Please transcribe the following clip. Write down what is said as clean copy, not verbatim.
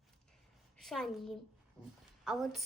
Шані. А от.